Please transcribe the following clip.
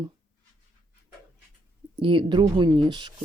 І другу ніжку.